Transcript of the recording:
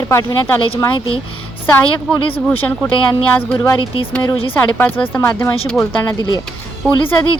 पाठविण्यात आल्याची माहिती सहाय्यक पोलीस भूषण कुटे यांनी आज गुरुवारी 30 मे रोजी 5:30 वाजता माध्यमांशी बोलताना दिली आहे. पोलीस अधीक्षक.